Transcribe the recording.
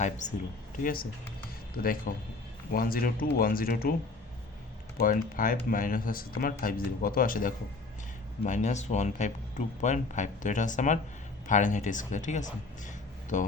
50, ঠিক আছে? তো দেখো, 102, 102.5 মাইনাস হচ্ছে তোমার 50, কত আসে দেখো, -152.5। তো এটা হচ্ছে আমার ফারেনহাইট স্কেলে, ঠিক আছে? তো।